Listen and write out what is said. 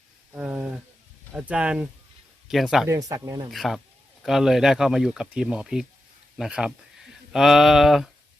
อาจารย์ เกียงศักดิ์ เรียงศักดิ์แนะนำ ครับ ก็เลยได้เข้ามาอยู่กับทีมหมอพริกนะครับ